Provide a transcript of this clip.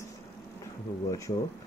To go through.